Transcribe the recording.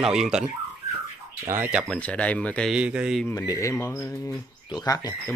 Nào yên tĩnh. Đó, chập mình sẽ đem cái mình để món chỗ khác nha.